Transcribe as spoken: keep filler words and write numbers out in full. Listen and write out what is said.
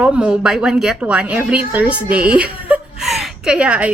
Promo, buy one get one every Thursday. Kaya.